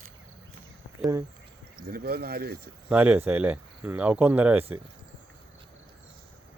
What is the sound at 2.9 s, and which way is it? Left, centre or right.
Speech, centre.